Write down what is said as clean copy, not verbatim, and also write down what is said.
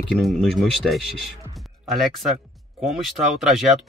Aqui nos meus testes. Alexa, como está o trajeto?